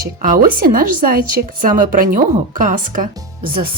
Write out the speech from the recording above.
А ось і наш зайчик. Саме про нього казка. За.